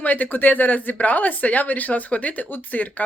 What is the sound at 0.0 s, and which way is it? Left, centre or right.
Speech, left.